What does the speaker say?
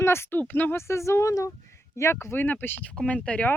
Наступного сезону. Як ви, напишіть в коментарях.